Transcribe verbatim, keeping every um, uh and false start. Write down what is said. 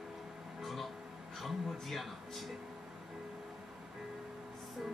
このカンボジアの地で。